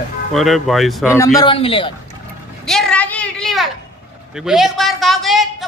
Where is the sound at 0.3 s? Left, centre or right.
Centre.